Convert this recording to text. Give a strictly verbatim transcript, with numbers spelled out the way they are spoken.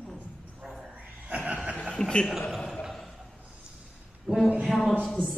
Well, how much to